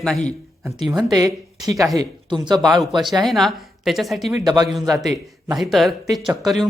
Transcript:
नाही. आणि ती म्हणते, ठीक आहे, तुमचं बाळ उपाशी आहे ना, त्याच्यासाठी मी डबा घेऊन जाते, नाहीतर ते चक्कर येऊन.